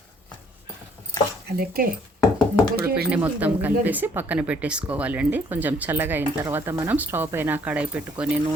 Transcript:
లెక్కే. ఇప్పుడు పిండి మొత్తం కలిపేసి పక్కన పెట్టేసుకోవాలండి. కొంచెం చల్లగా అయిన తర్వాత మనం స్టవ్ పైన కడాయి పెట్టుకొని.